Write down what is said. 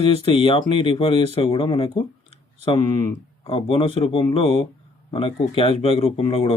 చేస్తే, ఈ యాప్ని రిఫర్ చేస్తే కూడా మనకు సమ్ బోనస్ రూపంలో, మనకు క్యాష్ బ్యాక్ రూపంలో కూడా.